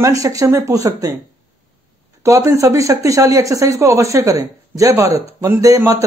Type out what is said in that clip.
Comment section में पूछ सकते हैं। तो आप इन सभी शक्तिशाली एक्सरसाइज को अवश्य करें। जय भारत, वंदे मातरम।